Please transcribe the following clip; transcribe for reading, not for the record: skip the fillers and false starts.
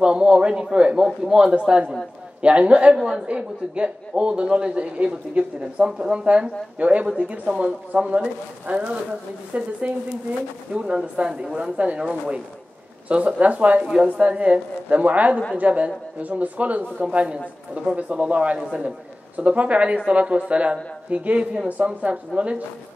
Are more ready for it, more understanding. Yeah, and not everyone's able to get all the knowledge that you're able to give to them. Sometimes you're able to give someone some knowledge, and another person, if you said the same thing to him, he wouldn't understand it. He would understand it in the wrong way. So that's why you understand here that Mu'adh ibn Jabal, he was from the scholars of the companions of the Prophet ﷺ. So the Prophet ﷺ, he gave him some types of knowledge.